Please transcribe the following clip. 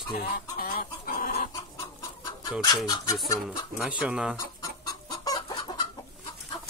Tą część, gdzie są nasiona.